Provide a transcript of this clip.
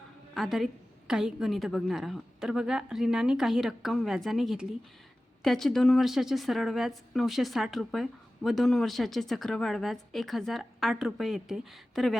आधारित काही गणितं बघणार आहोत. तर बघा, रीनाने काही रक्कम व्याजाने घेतली, त्याचे 2 वर्षाचे सरळ व्याज 960 रुपये व 2 वर्षाचे चक्रवाढ व्याज 1008 रुपये येते. तर.